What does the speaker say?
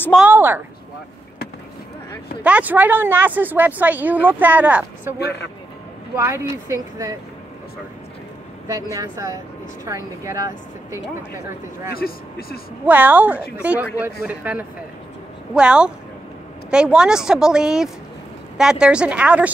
Smaller. That's right on NASA's website. You look that up. So why do you think that NASA is trying to get us to think that the Earth is round? This is Well, what would it benefit? Well, they want us to believe that there's an outer